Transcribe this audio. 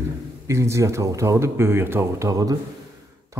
Birinci yataq otağıdır, böyük yataq otağıdır.